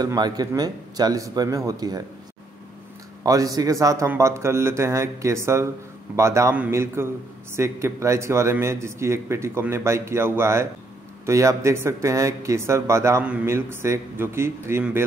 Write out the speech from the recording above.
Market में 40 रुपये में होती है। और इसी के साथ हम बात कर लेते हैं केसर बादाम मिल्क शेक के प्राइस के बारे में, जिसकी एक पेटी को हमने बाई किया हुआ है। तो ये आप देख सकते हैं केसर बादाम मिल्क शेक जो कि क्रीम बेल।